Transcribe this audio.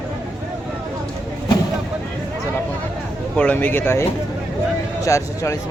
चला, आपण कोळंबी घेत आहे 440.